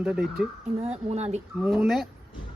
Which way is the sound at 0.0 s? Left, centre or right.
Centre.